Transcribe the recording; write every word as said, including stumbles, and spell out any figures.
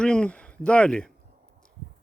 Далі.